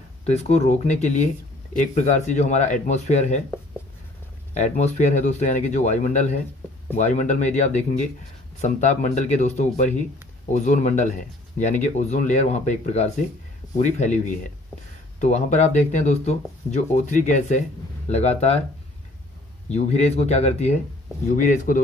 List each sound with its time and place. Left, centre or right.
0.2 s speech: left
4.6 s speech: left
19.7 s speech: left